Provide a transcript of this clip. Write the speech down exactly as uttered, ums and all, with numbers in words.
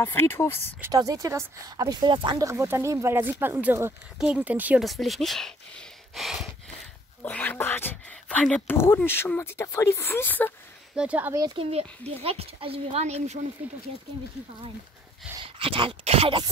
Friedhofs, da seht ihr das, aber ich will das andere Wort daneben, weil da sieht man unsere Gegend denn hier und das will ich nicht. Oh mein Gott, vor allem der Boden schon, man sieht da voll die Füße. Leute, aber jetzt gehen wir direkt, also wir waren eben schon im Friedhof, jetzt gehen wir tiefer rein. Alter, Karl, das